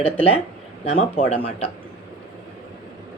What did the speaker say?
இடத்துல நாம் போட மாட்டோம்.